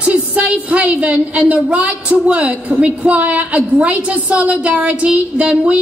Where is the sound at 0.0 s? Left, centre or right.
Right.